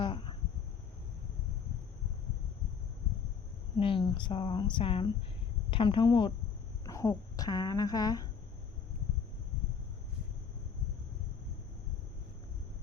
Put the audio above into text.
1 2 3ทำทั้งหมด6ขานะคะ